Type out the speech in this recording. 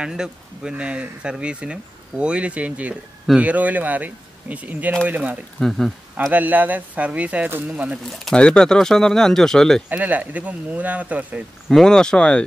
രണ്ട് പിന്നെ സർവീസിനും oil change ചെയ്ത്, ഗിയർ ഓയിൽ മാറി, എഞ്ചിൻ ഓയിൽ മാറി. അതല്ലാതെ സർവീസായിട്ടൊന്നും വന്നിട്ടില്ല. ഇതിപ്പോ എത്ര വർഷം എന്ന് പറഞ്ഞാൽ 5 വർഷം അല്ലേ? അല്ലല്ല, ഇതിപ്പോ മൂന്നാമത്തെ വർഷം. 3 വർഷമായി.